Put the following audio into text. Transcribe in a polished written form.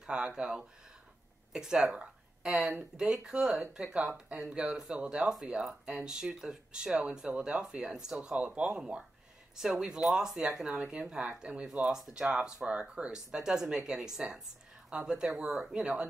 Chicago, etc. And they could pick up and go to Philadelphia and shoot the show in Philadelphia and still call it Baltimore. So we've lost the economic impact and we've lost the jobs for our crew. So that doesn't make any sense. But there were, a